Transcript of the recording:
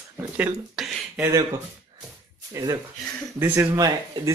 ये देखो, ये देखो, this is my.